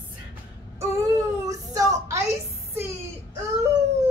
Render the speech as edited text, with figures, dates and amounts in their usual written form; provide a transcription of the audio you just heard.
Ooh, so icy. Ooh.